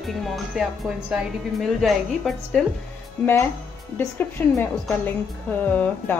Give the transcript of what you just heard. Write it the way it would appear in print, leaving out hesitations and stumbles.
Mom से आपको Insta ID भी मिल जाएगी, बट स्टिल मैं डिस्क्रिप्शन में उसका लिंक डाल।